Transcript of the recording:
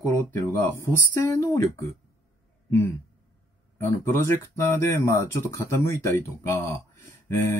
ころっていうのが、補正能力。うん。プロジェクターで、まあ、ちょっと傾いたりとか、